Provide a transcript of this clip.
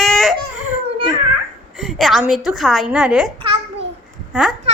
আমি একটু খাই না রে। হ্যাঁ।